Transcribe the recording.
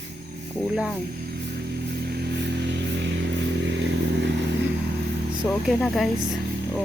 Kulang. So, okay na guys.